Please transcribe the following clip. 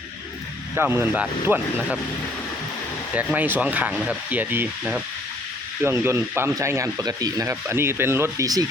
90,000 บาทถ้วนนะครับ แท็กไม้สองข้างนะครับ เกียร์ดีนะครับ เครื่องยนต์ปั๊มใช้งานปกตินะครับ อันนี้เป็นรถดีซี่